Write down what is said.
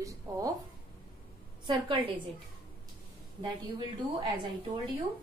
Of circle digit that you will do as I told you.